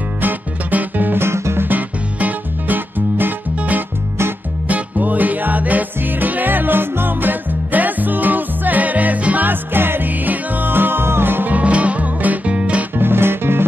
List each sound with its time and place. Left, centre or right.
0.2 s music: right
1.2 s music: right
1.7 s music: right
9.5 s music: right
11.5 s music: right
12.9 s music: right